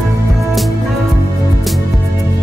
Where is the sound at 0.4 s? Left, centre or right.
Centre.